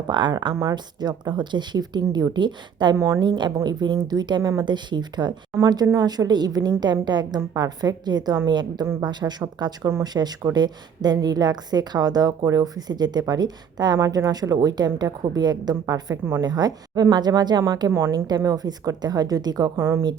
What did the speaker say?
আর আমার জবটা হচ্ছে শিফটিং ডিউটি, তাই মর্নিং এবং ইভিনিং দুই টাইমে আমাদের শিফট হয়। আমার জন্য আসলে ইভিনিং টাইমটা একদম পারফেক্ট, যেহেতু আমি একদম বাসার সব কাজকর্ম শেষ করে দেন রিল্যাক্সে খাওয়া দাওয়া করে অফিসে যেতে পারি। তাই আমার জন্য আসলে ওই টাইমটা খুবই একদম পারফেক্ট মনে হয়। তবে মাঝে মাঝে আমাকে মর্নিং টাইমে অফিস করতে হয় যদি কখনো।